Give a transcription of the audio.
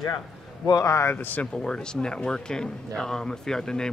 Yeah. Well, the simple word is networking. Yeah. If you had to name